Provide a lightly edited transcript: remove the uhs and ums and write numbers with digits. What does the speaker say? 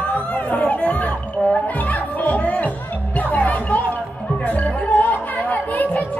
เสด็จแม่ เสด็จแม่ แบบนี้เฉ